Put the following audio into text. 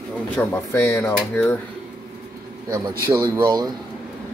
I'm gonna turn my fan on here. Got my chili rolling.